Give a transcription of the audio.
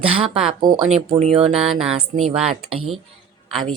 બધા પાપો અને પુણ્યોના નાશની વાત અહીં આવી.